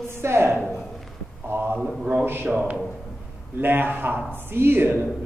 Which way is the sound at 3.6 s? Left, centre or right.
Right.